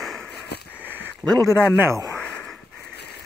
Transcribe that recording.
Little did I know.